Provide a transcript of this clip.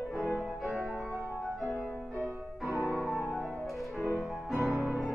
(no speech)